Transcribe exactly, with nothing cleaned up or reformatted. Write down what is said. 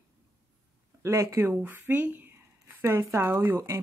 Lè ke ou fi, fèy sa yo yo.